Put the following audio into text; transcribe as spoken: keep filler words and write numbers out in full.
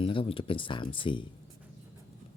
นะครับผมจะเป็น สาม สี่